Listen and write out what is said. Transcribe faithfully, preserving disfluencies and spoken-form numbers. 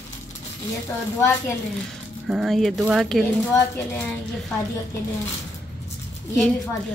ये तो दुआ के लिए। हाँ, ये दुआ के लिए, दुआ के लिए हैं, ये फादिया के लिए हैं, ये भी फादिया।